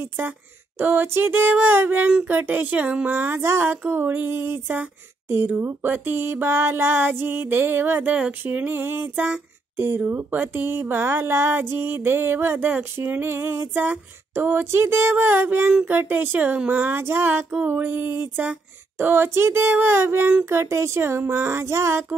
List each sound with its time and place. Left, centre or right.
0.7 s music: right
3.1 s speech: right
5.7 s music: right
9.8 s speech: right
15.9 s music: right
17.6 s speech: right